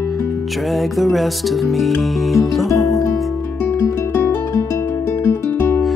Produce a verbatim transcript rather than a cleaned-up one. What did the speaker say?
and drag the rest of me along.